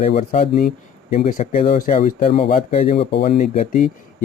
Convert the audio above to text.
વરસાદની જેમ કે શક્યતાઓ છે. આ વિસ્તારમાં વાત કરીએ જેમ કે પવનની ગતિ.